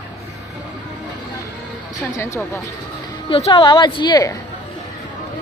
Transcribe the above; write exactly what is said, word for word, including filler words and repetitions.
向前走吧，有抓娃娃机耶。